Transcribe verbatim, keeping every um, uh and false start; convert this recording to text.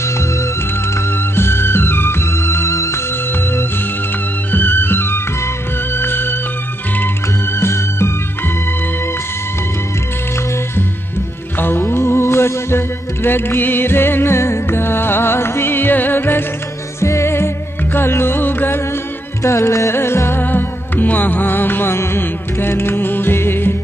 අව්වට වැගිරෙන දාදිය වැස්සේ කළුගල් තලලා මහමං තැනුවේ.